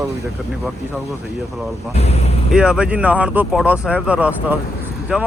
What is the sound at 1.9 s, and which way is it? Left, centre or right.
Speech, left.